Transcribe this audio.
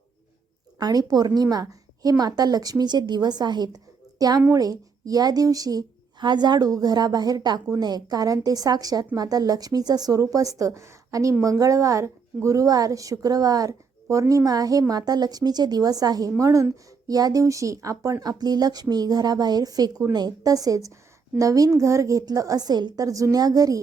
आणि पौर्णिमा हे माता लक्ष्मीचे दिवस आहेत, त्यामुळे या दिवशी हा झाडू घराबाहेर टाकू नये, कारण ते साक्षात माता लक्ष्मीचं स्वरूप असतं. आणि मंगळवार, गुरुवार, शुक्रवार, पौर्णिमा हे माता लक्ष्मीचे दिवस आहे, म्हणून या दिवशी आपण आपली लक्ष्मी घराबाहेर फेकू नये. तसेच नवीन घर घेतलं असेल तर जुन्या घरी.